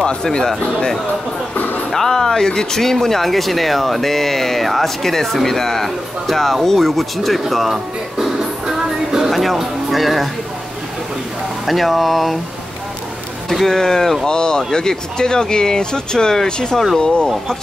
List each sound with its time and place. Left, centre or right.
0.0 s speech: centre
1.5 s music: left
1.9 s speech: centre
11.6 s speech: centre
13.5 s speech: centre